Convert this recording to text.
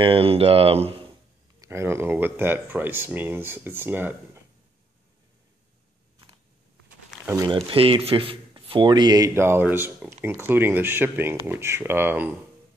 And I don't know what that price means. It's not, I mean, I paid $48, including the shipping, which